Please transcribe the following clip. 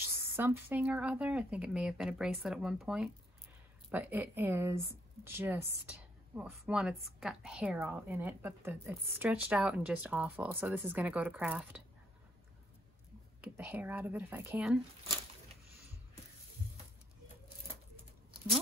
Something or other. I think it may have been a bracelet at one point, but it is just, well, one, it's got hair all in it, but it's stretched out and just awful. So this is going to go to craft. Get the hair out of it if I can.